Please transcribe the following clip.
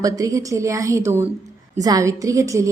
पत्री घेतलेली आहे 2, जावित्री घेतलेली.